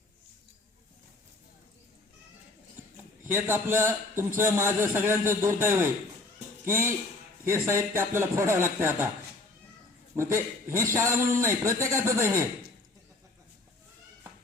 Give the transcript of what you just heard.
हेच आपलं, तुमचं, माझं, सगळ्यांचं दुर्दैव आहे की हे साहित्य आपल्याला फोडावं लागतंय आता. मग ते ही शाळा म्हणून नाही, प्रत्येकाचंच आहे हे.